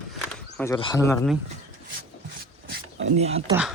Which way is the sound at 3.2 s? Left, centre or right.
Centre.